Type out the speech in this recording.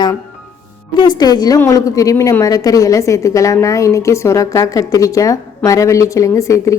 இந்த ஸ்டேஜில் உங்களுக்கு விரும்பின மரக்கறிகளை சேர்த்துக்கலாம். நான் இன்றைக்கி சொரக்காய், கத்திரிக்காய், மரவள்ளி கிழங்கு சேர்த்துருக்கேன்.